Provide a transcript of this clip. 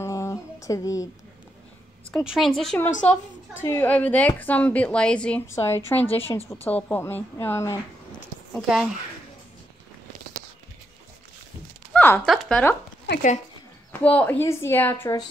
To the... It's gonna transition myself to over there because I'm a bit lazy, so transitions will teleport me, you know what I mean? Okay. Ah, that's better. Okay. Well, here's the outro.